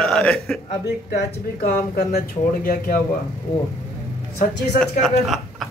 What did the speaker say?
अभी टच भी काम करना छोड़ गया, क्या हुआ? वो सच्ची सच का कर।